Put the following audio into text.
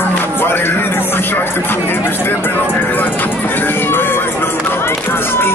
Why they hitting free shots to keep giving stepping on me like it ain't bad.